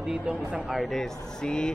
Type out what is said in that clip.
Dito ang isang artist, si